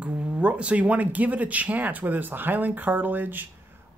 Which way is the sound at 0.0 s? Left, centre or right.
Centre.